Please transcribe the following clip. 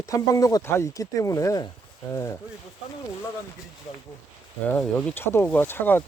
탐방로가 다 있기 때문에 예. 저희 뭐 산으로 올라가는 길인 줄 알고. 예, 여기 차가.